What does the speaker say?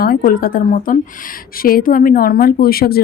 নয় কলকাতার মতন, সেহেতু আমি নর্মাল পুঁই শাক।